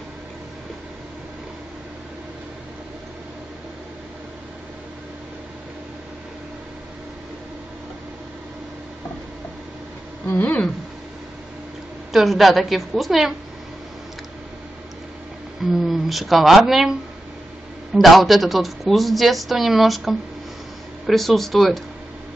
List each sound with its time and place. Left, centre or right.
10.4 s a sound: left
12.1 s a woman's voice: centre
15.6 s speech: centre
17.9 s a woman's voice: centre